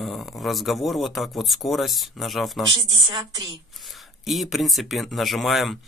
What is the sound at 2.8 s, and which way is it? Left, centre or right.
Speech, centre.